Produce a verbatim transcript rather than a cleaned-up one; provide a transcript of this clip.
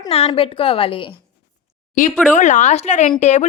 నానబెట్టుకోవాలి. ఇప్పుడు లాస్ట్లో రెండు టేబుల్.